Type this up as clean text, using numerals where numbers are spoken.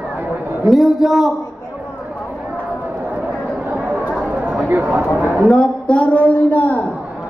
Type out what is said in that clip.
New York, North Carolina.